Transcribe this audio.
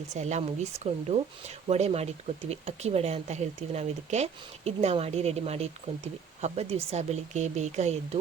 ಕೆಲಸ ಎಲ್ಲ ಮುಗಿಸ್ಕೊಂಡು ವಡೆ ಮಾಡಿಟ್ಕೋತೀವಿ. ಅಕ್ಕಿ ವಡೆ ಅಂತ ಹೇಳ್ತೀವಿ ನಾವು ಇದಕ್ಕೆ. ಇದನ್ನ ಮಾಡಿ ರೆಡಿ ಮಾಡಿ ಇಟ್ಕೊತೀವಿ. ಹಬ್ಬದ ದಿವಸ ಬೆಳಿಗ್ಗೆ ಬೇಗ ಎದ್ದು.